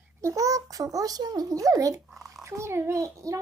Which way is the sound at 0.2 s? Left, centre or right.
Right.